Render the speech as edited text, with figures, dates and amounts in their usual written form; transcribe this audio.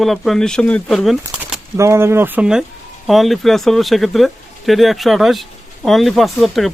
আপনারা নিঃসন্দেহে নিতে পারবেন, দামাদামির অপশন নাই। অনলি প্রাইস হবে সেক্ষেত্রে টেডি 128 অনলি 5000 টাকা।